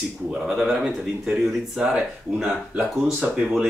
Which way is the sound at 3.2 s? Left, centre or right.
Centre.